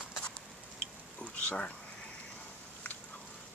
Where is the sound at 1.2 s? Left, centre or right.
Left.